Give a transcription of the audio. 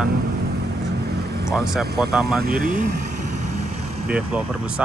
Konsep kota mandiri, developer besar.